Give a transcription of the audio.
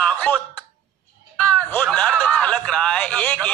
आंखों वो दर्द झलक रहा है। एक।